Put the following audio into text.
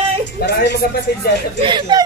Para kayo magkapatid dyan sa picture.